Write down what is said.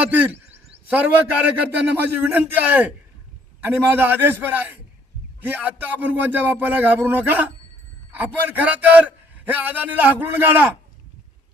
सर्व कार्यकर्त्यांना माझी विनंती आहे आणि माझा आदेश पण आहे की आता आपण कोणत्या बापाला घाबरू नका. आपण खरं तर हे अदानीला हाकलून काढा.